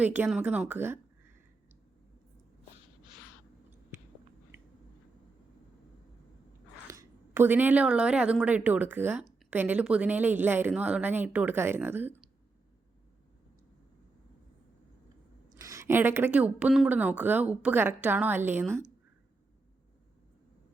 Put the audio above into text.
വയ്ക്കാൻ നമുക്ക് നോക്കുക. പുതിനയില ഉള്ളവർ അതും കൂടെ ഇട്ട് കൊടുക്കുക. ഇപ്പം എന്റെ കയ്യിൽ പുതിനയില ഇല്ലായിരുന്നു, അതുകൊണ്ടാണ് ഞാൻ ഇട്ട് കൊടുക്കാതിരുന്നത്. ഇടയ്ക്കിടയ്ക്ക് ഉപ്പൊന്നും കൂടെ നോക്കുക, ഉപ്പ് കറക്റ്റാണോ അല്ലേന്ന്.